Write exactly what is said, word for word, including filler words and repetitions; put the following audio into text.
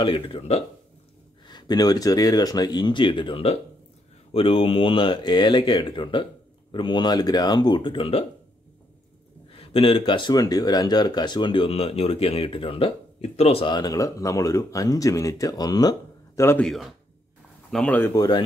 ഇട്ടിട്ടുണ്ട്. പിന്നെ ഒരു ചെറിയൊരു കഷ്ണം ഇഞ്ചി ഇട്ടിട്ടുണ്ട്. ഒരു മൂന്ന് ഏലക്ക ഇട്ടിട്ടുണ്ട്. ഒരു മൂന്നാല് ഗ്രാമ്പു ഇട്ടിട്ടുണ്ട്. പിന്നെ ഒരു കശുവണ്ടി, ഒരു അഞ്ചാറ് കശുവണ്ടി ഒന്ന് ഞുറുക്കി അങ്ങ് ഇട്ടിട്ടുണ്ട്. ഇത്ര സാധനങ്ങൾ നമ്മളൊരു അഞ്ച് മിനിറ്റ് ഒന്ന് തിളപ്പിക്കുകയാണ്. നമ്മളതിപ്പോൾ ഒരു.